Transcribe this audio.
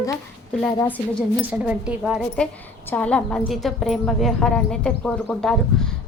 తులారాశిలో జన్మించినటువంటి వారైతే చాలా మందితో ప్రేమ వ్యవహారాన్ని అయితే కోరుకుంటారు.